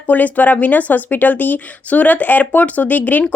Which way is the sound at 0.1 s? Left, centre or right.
Left.